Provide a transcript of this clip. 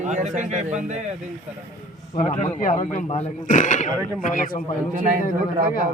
వాళ్ళ అమ్మకి ఆరోగ్యం బాగాలేక.